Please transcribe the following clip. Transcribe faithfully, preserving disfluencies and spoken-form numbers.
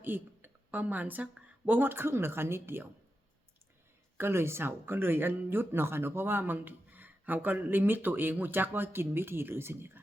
อีกประมาณสักบ่ฮอดครึ่งนะคะนิดเดียว ก็เลยเซาก็เลยอันหยุดเนาะค่ะเนาะเพราะว่าบางทีเราก็ limit ตัวเองรู้จักว่ากินวิธีหรือซินี่ค่ะ